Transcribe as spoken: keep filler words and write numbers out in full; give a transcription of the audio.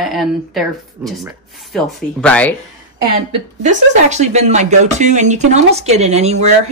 And they're just filthy. Right. And but this has actually been my go-to, and you can almost get it anywhere.